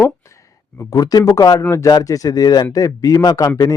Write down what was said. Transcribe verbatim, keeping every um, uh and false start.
గుర్తింపు కార్డును జారీ చేసేది ఏదంటే బీమా కంపెనీ.